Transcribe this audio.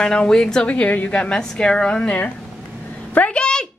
Trying on wigs over here. You got mascara on there. Frankie!